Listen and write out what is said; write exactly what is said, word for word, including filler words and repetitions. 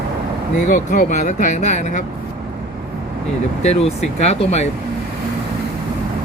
นี่ก็เข้ามาทักทายกันได้นะครับ นี่เดี๋ยวจะดูสินค้าตัวใหม่